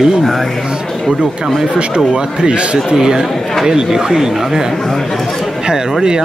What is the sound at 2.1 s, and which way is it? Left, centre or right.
Speech, right.